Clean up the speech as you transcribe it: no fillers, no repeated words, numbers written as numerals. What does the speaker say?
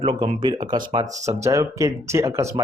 એટલો ગંભીર અકસ્માત સર્જાયો કે જે અકસ્માત.